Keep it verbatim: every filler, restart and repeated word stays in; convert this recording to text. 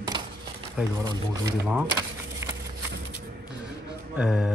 هاي الورقة الموجودة معه. آه.